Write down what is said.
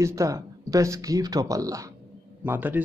Is the best gift of Allah. Mother is.